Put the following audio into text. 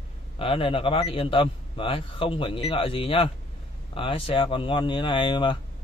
Đấy, nên là các bác yên tâm. Đấy, không phải nghĩ ngợi gì nhá. Đấy, xe còn ngon như thế này mà.